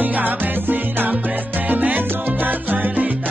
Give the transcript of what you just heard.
Oiga, vecina, présteme su cazuelita.